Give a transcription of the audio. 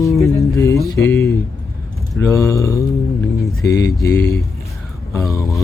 দেশে রানী সেজে। আমার।